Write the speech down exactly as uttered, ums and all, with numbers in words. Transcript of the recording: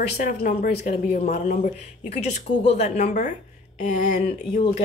First set of number is gonna be your model number. You could just Google that number and you will get.